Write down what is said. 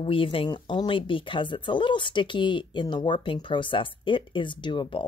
Weaving only because it's a little sticky in the warping process. It is doable.